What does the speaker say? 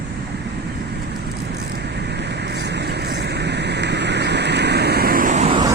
(no speech)